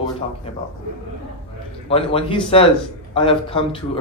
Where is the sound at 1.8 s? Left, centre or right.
Centre.